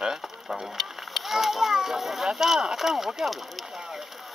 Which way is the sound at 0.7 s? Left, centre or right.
Centre.